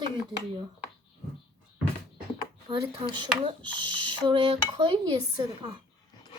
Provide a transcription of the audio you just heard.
Da yediriyor. Bari tavşanı şuraya koy yesin. Ah.